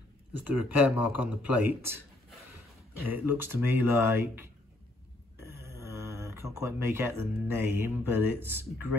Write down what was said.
There's the repair mark on the plate. It looks to me like, I can't quite make out the name, but it's